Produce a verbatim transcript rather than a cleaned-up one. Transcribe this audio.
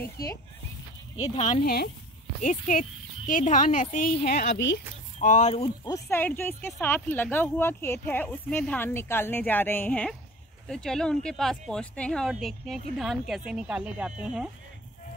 देखिए ये धान है, इस खेत के धान ऐसे ही हैं अभी, और उस साइड जो इसके साथ लगा हुआ खेत है उसमें धान निकालने जा रहे हैं। तो चलो उनके पास पहुंचते हैं और देखते हैं कि धान कैसे निकाले जाते हैं।